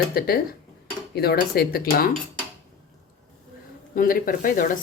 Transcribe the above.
வறுத்துட்டு இதோட சேர்த்துக்கலாம். முந்திரி பருப்பை இதோட.